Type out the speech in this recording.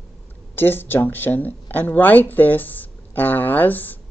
Disjunction, and write this as